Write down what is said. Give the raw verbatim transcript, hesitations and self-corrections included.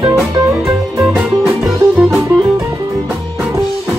(no speech)